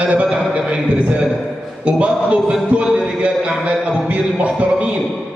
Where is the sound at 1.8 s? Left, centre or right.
Right.